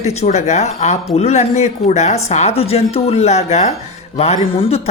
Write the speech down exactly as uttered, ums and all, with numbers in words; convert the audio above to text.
చూడగా ఆ పులులన్నీ కూడా సాధు జంతువుల్లాగా వారి ముందు.